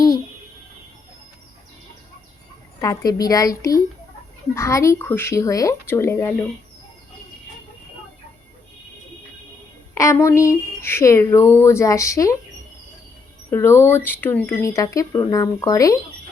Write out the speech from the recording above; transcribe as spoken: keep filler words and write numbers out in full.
তাতে বিড়ালটি ভারী খুশি হয়ে চলে গেল। এমনই সে রোজ আসে, রোজ টুনটুনি তাকে প্রণাম করে।